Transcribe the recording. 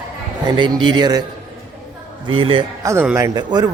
അതിന്റെ interior wheel അത് നന്നായിട്ടുണ്ട്. ഒരു.